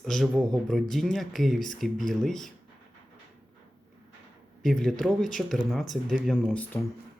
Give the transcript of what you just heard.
Живого бродіння київський білий. Півлітровий 14,90.